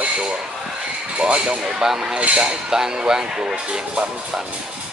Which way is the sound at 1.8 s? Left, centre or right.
Centre.